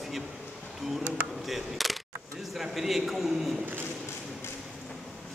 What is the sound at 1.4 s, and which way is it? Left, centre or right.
A man's voice, centre.